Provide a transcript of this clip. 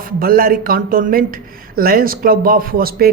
Ballari Cantonment, Lions Club of Hospet.